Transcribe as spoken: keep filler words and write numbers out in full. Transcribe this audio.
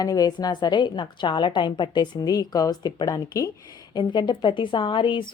వేసినా సరే నాకు చాలా టైం పట్టేసింది ఈ కర్వ్స్ తిప్పడానికి. ఎందుకంటే ప్రతిసారి.